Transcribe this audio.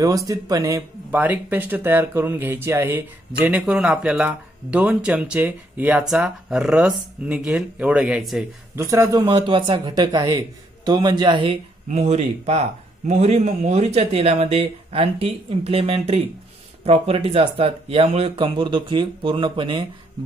व्यवस्थितपणे बारीक पेस्ट तयार करून घ्यायची आहे, जेणेकरून आपल्याला 2 चमचे याचा रस निघेल एवढं घ्यायचंय. दुसरा जो महत्त्वाचा घटक आहे तो म्हणजे आहे मोहरी. पहा, मोहरीच्या तेलामध्ये anti inflammatory properties असतात, यामुळे कंबरदुखी पूर्णपणे.